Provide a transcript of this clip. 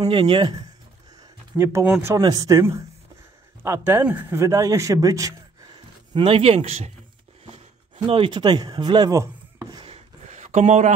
Nie połączone z tym, a ten wydaje się być największy. No i tutaj w lewo komora.